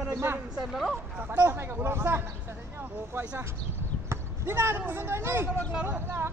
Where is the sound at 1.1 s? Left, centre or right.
Right.